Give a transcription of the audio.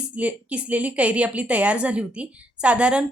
किसलेली कैरी आपली तयार झाली होती. साधारण.